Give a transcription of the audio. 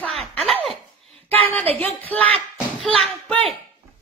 ខ្លាចអាហ្នឹងកាលណាដែលយើងខ្លាចខ្លាំងពេក។